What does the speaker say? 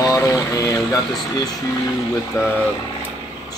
Model, and we got this issue with the